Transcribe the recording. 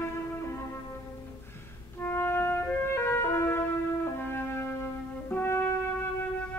(no speech)